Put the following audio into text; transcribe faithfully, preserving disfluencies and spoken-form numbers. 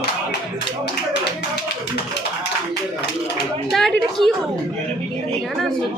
তার এটা কি? না না।